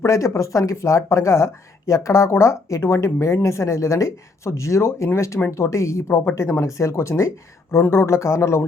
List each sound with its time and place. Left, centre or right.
0.0 s speech: left